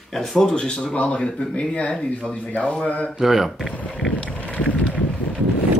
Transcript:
Ja, de foto's is dat ook wel handig in de Punk Media, hè? Die van jou. Ja.